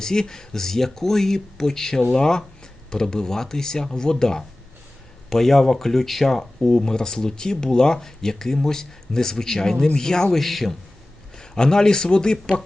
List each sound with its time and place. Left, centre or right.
0.0 s speech: centre
10.4 s a man's voice: centre
11.3 s speech: centre